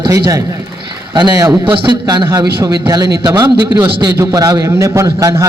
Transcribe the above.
થઈ જાય અને ઉપસ્થિત કાન્હા વિશ્વવિદ્યાલયની તમામ દીકરીઓ સ્ટેજ ઉપર આવે, એમને પણ કાન્હા.